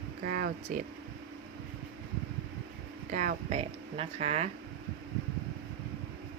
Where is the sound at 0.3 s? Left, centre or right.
Right.